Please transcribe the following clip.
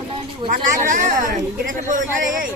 మొన్న గిరీష్ భోజనాలు అయ్యాయి.